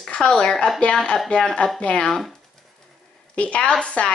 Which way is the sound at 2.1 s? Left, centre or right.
Centre.